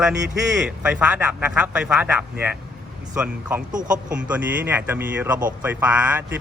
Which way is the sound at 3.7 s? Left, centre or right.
Right.